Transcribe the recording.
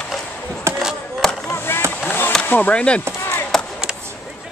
Come on, Brandon.